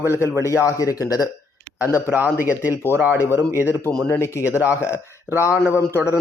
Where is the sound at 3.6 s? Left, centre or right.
Left.